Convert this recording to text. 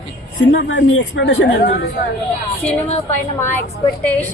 సినిమాపై మీ ఎక్స్పెక్టేషన్ ఏంటండి? సినిమా పైన మా ఎక్స్పెక్టేషన్.